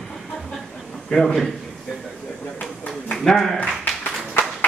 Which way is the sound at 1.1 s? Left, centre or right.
Centre.